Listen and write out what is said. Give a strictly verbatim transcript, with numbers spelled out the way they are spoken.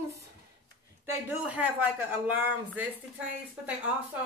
They do have like a, a lime zesty taste, but they also